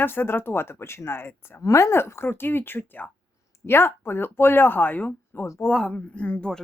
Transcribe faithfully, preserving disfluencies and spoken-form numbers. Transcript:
Все дратувати починається. У мене круті відчуття. Я полягаю, ой, полягаю, боже.